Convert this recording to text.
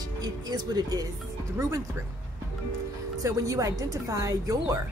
It is what it is, through and through. So when you identify your